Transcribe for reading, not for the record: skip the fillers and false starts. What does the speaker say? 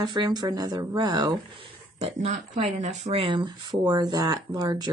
Enough room for another row, but not quite enough room for that larger.